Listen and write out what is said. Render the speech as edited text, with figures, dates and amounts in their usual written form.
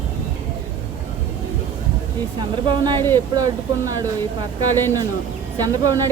ఈ చంద్రబాబు నాయుడు ఎప్పుడు అడ్డుకున్నాడు ఈ పథకాలేను? చంద్రబాబు నాయుడు.